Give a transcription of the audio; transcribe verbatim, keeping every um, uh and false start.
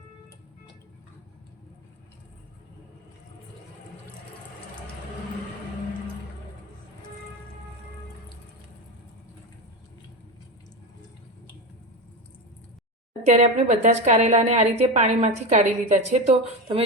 અત્યારે આપણે બધા જ કારેલાને આ રીતે પાણીમાંથી કાઢી લીધા છે. તો તમે